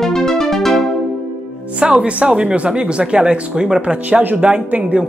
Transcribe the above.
Salve, salve meus amigos, aqui é Alex Coimbra para te ajudar a entender um